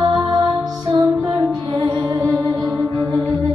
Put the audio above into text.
Sunburned.